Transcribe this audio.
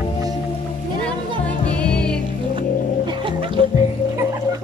Ng pag-ibig.